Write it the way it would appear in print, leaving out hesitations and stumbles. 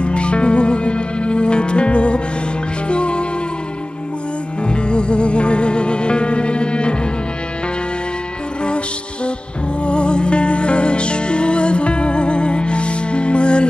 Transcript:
Πιο απλό, πιο μεγάλο. Προς τα πόδια σου εδώ με.